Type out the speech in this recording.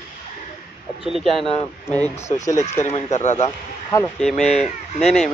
Actually क्या है ना, मैं एक सोशल एक्सपेरिमेंट कर रहा था। हेलो। कि मैं नहीं।